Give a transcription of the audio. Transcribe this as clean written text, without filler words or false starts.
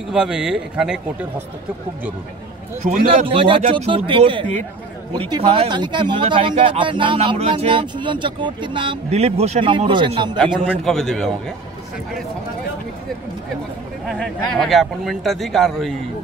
ভাবে এখানে কোর্টের হস্তক্ষেপ খুব জরুরি। শুভেন্দু, 2014 টেট পরীক্ষায় উত্তীর্ণতা তালিকায় আপনার নাম রয়েছে, সুজন চক্রবর্তীর নাম, দিলীপ ঘোষের নামও রয়েছে। অ্যাপয়েন্টমেন্ট কবে দেবে আমাকে? আমাকে অ্যাপয়েন্টমেন্টটা দিক, আর ওই।